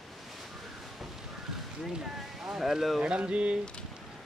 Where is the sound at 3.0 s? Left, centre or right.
Right.